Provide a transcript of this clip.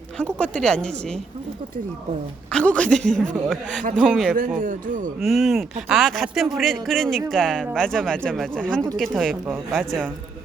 한국 것들이 아니지. 한국 것들이 이뻐요. 한국 것들이 뭐 너무 예뻐. 브랜드여도 아, 같은 브랜드 그러니까 맞아 맞아 맞아. 한국 게 더 예뻐. 맞아.